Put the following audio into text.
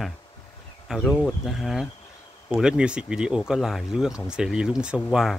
อโรจน์นะฮะ โอ้และมิวสิกวิดีโอก็หลายเรื่องของเสรีรุ่งสว่าง